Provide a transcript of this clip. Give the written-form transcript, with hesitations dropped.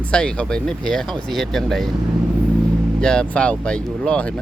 ไส้เข้าไปในแผลเฮาสิเฮ็ดจั่งใด อย่าฟ้าวไปอยู่รอให้มัน